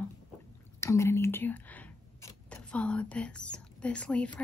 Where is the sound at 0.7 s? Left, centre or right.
Centre.